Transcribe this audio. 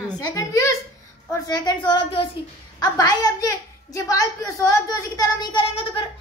Second Piyush और second Saurabh Joshi. अब भाई अब जे बाल सौरभ जोशी की तरह नहीं करेंगे तो फिर।